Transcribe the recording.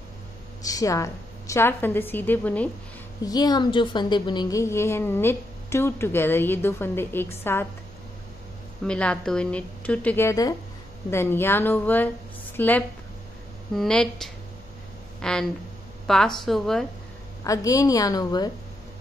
चार, चार फंदे सीधे बुने। ये हम जो फंदे बुनेंगे ये है knit to together, ये दो फंदे एक साथ मिलाते हुए knit two together, then yarn over, slip, knit and pass over, again yarn over।